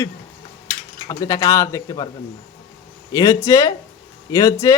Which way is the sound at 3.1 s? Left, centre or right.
Centre.